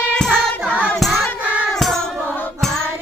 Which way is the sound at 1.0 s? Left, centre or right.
Centre.